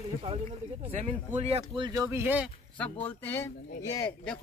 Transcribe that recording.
Swimming pool या पुल जो भी है सब बोलते हैं। ये देखो।